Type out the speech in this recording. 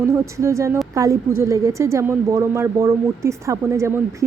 মনে হচ্ছিল যেন কালী পুজো লেগেছে, যেমন বড় মার বড় মূর্তি স্থাপনে যেমন ভিড়।